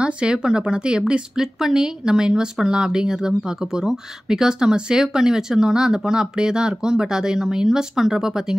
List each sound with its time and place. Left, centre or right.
0.0 s speech: centre